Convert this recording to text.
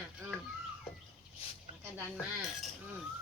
แล้วก็ดันมา